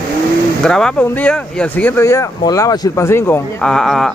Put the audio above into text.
Grababa un día y al siguiente día volaba a Chilpancingo a